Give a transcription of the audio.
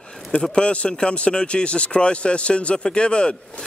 If a person comes to know Jesus Christ, their sins are forgiven.